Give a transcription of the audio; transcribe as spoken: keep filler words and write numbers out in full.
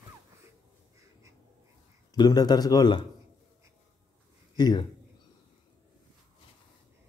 Belum daftar sekolah? Iya.